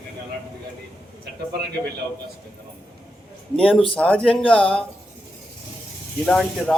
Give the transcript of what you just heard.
కానీ అలాంటిది కానీ చట్టపరంగా వెళ్ళే అవకాశం ఏదైనా ఉందా? నేను సహజంగా ఇలాంటి.